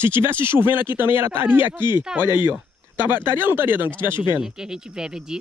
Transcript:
Se tivesse chovendo aqui também, ela estaria aqui. Olha aí, ó. Estaria ou não estaria, dona, se tivesse chovendo? Que a gente vive disso.